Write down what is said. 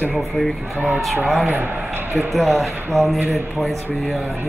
And hopefully we can come out strong and get the well-needed points we